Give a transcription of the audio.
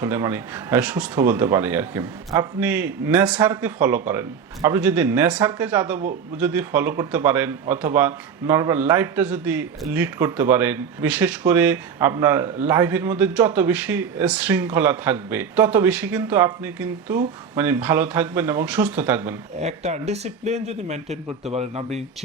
মানে সুস্থ বলতে পারি আর কি। আপনি নেচারকে ফলো করেন, আপনি যদি নেচারকে যদি ফলো করতে পারেন অথবা নর্মাল লাইফটা যদি লিড করতে পারেন, বিশেষ করে আপনার লাইফের মধ্যে যত বেশি শৃঙ্খলা থাকবে তত বেশি কিন্তু আপনি কিন্তু মানে ভালো থাকবেন এবং সুস্থ থাকবেন। একটা ডিসিপ্লিন যদি মেনটেন করতে পারেন আপনি।